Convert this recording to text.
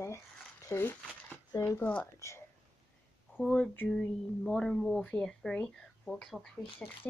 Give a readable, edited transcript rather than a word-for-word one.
2. So we've got Call of Duty Modern Warfare 3 for Xbox 360.